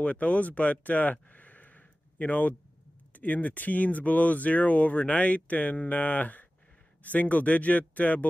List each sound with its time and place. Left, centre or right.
0.0 s speech: left